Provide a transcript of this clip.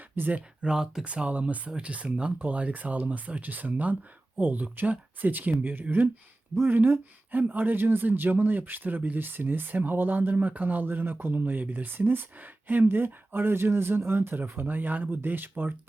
Bize rahatlık sağlaması açısından, kolaylık sağlaması açısından oldukça seçkin bir ürün. Bu ürünü hem aracınızın camına yapıştırabilirsiniz, hem havalandırma kanallarına konumlayabilirsiniz, hem de aracınızın ön tarafına, yani bu dashboard.